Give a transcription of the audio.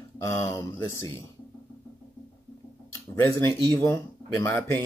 Let's see. Resident Evil, in my opinion.